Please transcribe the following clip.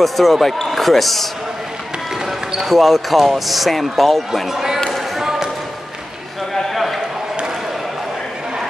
Throw by Chris, who I'll call Sam Baldwin.